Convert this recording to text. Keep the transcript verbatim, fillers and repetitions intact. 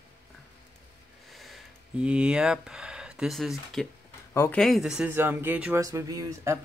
Yep, this is... Okay, this is um Gage West Reviews episode.